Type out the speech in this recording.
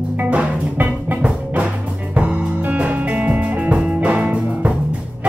(no speech)